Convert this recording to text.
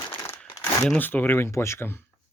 90 гривень пачка.